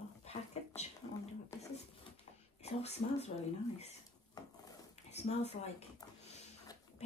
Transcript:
Package. I wonder what this is. It all smells really nice. It smells like